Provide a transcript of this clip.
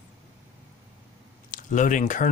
Loading kernel.